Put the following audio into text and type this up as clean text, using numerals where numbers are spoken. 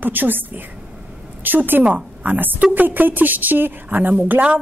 Po čustvih. Čutimo, a nas tukaj kaj tišči, a nam v glavo.